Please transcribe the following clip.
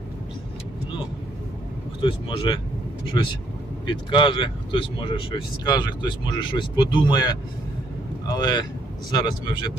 Ну, хтось може щось підкаже, хтось може щось скаже, хтось може щось подумає. Але зараз ми вже.